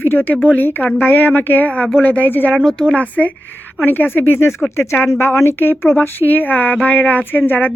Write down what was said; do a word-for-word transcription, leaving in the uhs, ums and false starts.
ভিডিওতে বলি, কারণ ভাইয়াই আমাকে বলে দেয় যে যারা নতুন আছে, অনেকে আছে বিজনেস করতে চান বা অনেকেই প্রবাসী ভাইয়েরা আছেন যারা।